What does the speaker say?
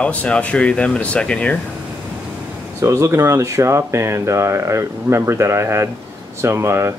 And I'll show you them in a second here. So I was looking around the shop and I remembered that I had some